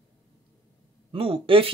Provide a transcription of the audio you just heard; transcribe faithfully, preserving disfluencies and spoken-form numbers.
Ну, F.